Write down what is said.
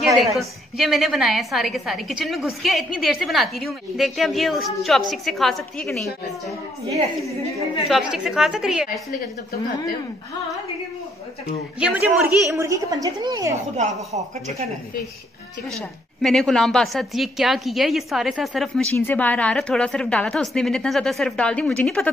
ये देखो, ये मैंने बनाया है सारे के सारे, किचन में घुस के इतनी देर से बनाती रही हूँ मैं। देखते हैं अब ये उस चॉपस्टिक से खा सकती है कि नहीं। चॉपस्टिक से खा सक रही है? तब तो खाते हो। हाँ, लेकिन वो ये मुझे मुर्गी के पंजे तो नहीं है? खुदा का खौफ का चिकन है। मैंने गुलाम बासत ये क्या किया है, ये सारे सारा सर्फ मशीन से बाहर आ रहा, थोड़ा सर्फ डाला था उसने, मैंने इतना ज्यादा सर्फ डाल दी, मुझे नहीं पता।